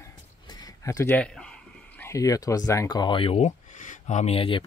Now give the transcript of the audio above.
Hát ugye jött hozzánk a hajó, ami egyébként